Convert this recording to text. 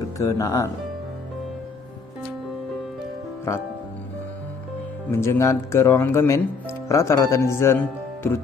Berkenaan. Menjengat ke ruangan komen, rata-rata netizen turut.